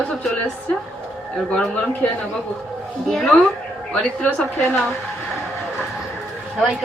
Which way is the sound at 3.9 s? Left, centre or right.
Centre.